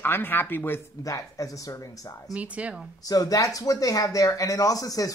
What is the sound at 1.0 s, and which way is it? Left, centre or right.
Speech, left.